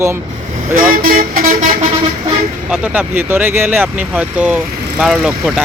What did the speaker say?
ওই অতটা ভিতরে গেলে আপনি হয়তো 12 লক্ষ টাকা।